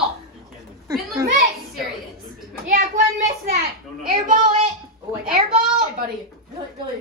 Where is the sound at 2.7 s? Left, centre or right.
Right.